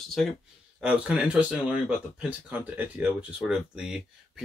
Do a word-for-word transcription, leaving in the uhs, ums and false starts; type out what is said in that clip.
Just a second. Uh, it was kind of interesting learning about the Pentecontaetia, which is sort of the